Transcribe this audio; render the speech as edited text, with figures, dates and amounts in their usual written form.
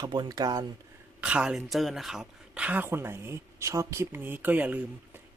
ขบวนการคาเรนเจอร์นะครับ ถ้าคนไหนชอบคลิปนี้ก็อย่าลืม